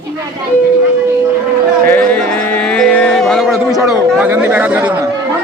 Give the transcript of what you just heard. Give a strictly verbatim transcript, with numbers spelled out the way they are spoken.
এই, এই, এই, ভালো করে তুমি সরো, মাঝখান দিয়ে ব্যাঘাত ঘটিও না।